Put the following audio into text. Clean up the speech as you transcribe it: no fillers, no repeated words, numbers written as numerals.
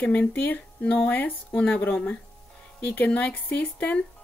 Que mentir no es una broma y que no existen.